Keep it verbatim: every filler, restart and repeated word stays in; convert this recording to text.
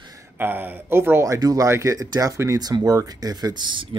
Uh, overall, I do like it. It definitely needs some work if it's, you